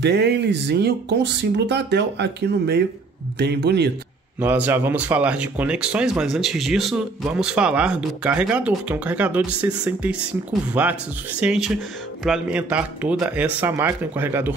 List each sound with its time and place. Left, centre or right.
0.0 s speech: right
4.4 s speech: centre